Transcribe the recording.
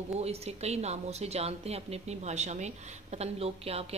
इसे कई नामों से जानते हैं अपनी अपनी भाषा में, पता नहीं लोग क्या क्या।